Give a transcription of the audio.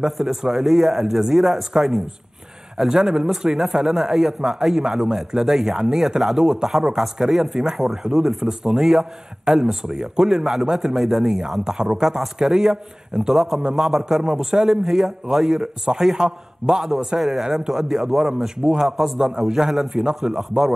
البث الإسرائيلية الجزيرة سكاي نيوز. الجانب المصري نفى لنا أي معلومات لديه عن نية العدو التحرك عسكريا في محور الحدود الفلسطينية المصرية. كل المعلومات الميدانية عن تحركات عسكرية انطلاقا من معبر كرم أبو سالم هي غير صحيحة. بعض وسائل الإعلام تؤدي أدوارا مشبوهة قصدا أو جهلا في نقل الأخبار.